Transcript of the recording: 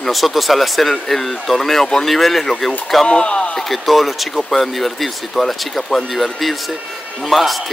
Nosotros al hacer el torneo por niveles lo que buscamos es que todos los chicos puedan divertirse y todas las chicas puedan divertirse más que